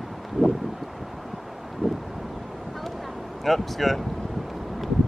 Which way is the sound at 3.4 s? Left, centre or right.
Centre.